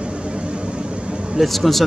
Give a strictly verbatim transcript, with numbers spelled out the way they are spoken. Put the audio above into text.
Let's consider.